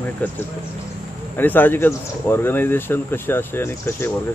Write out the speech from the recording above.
हें करचेंच पडटा. आनी साहजिकच ऑर्गनायझेशन कशें आसचें आनी कशें.